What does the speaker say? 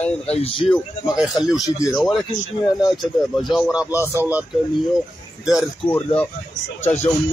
غيجيو ما غيخليوش يديرها. ولكن الدنيا أنا حتى دابا جاو راه بلاصة ولا كاميو دار الكورده حتى جاو.